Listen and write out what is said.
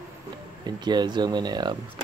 Bên kia dương, bên này âm.